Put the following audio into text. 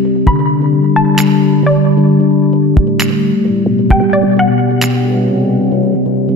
(no speech)